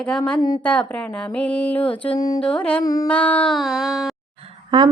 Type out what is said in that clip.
జగమంత ప్రణమిల్లు చుందురమ్మా.